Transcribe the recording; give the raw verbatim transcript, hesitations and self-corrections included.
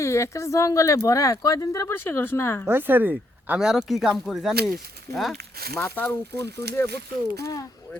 একটা জঙ্গলে ভরা, কয়দিন ধরে পরিষ্কার করিস না? ওই সেরি, আমি আরো কি কাম করি জানিস? হ্যাঁ, মাথার উকুন তুলে বুঝছো। হ্যাঁ।